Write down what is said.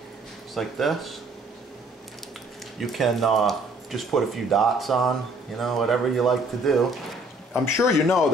Just like this. You can just put a few dots on, you know, whatever you like to do. I'm sure you know.